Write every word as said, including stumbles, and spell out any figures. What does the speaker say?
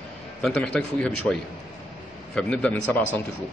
فانت محتاج فوقيها بشوية، فبنبدا من سبعة سم فوق.